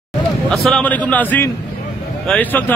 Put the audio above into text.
अस्सलाम वालेकुम नाज़रीन, इस वक्त।